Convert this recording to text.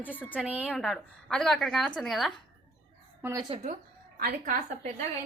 సుచ్చనే ఉంటాడు. అదిగో అక్కడ కానొచ్చింది కదా మునగ చెట్టు, అది కాస్త పెద్దగా.